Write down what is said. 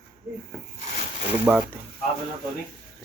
Alugbati. Haba na to ni.